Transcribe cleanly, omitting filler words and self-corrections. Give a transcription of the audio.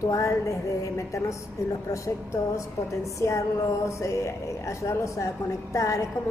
Desde meternos en los proyectos, potenciarlos, ayudarlos a conectar. Es como